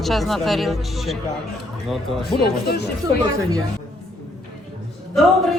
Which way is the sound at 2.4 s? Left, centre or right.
Left.